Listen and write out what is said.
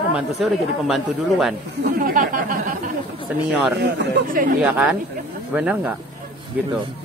Pembantu saya udah jadi pembantu duluan. Senior. Iya kan? Bener nggak? Gitu.